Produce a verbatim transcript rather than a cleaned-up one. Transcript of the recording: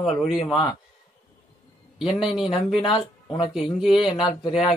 ஒழியுமா? என்னை நீ நம்பினால் உனக்கு இங்கேயே என்னால் பிரயாகை.